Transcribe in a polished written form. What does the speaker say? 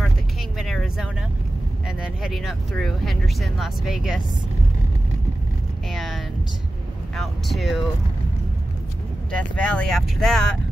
North at Kingman, Arizona, and then heading up through Henderson, Las Vegas, and out to Death Valley after that.